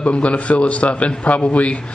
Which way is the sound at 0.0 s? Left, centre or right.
Left.